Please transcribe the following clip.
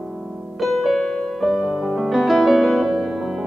(no speech)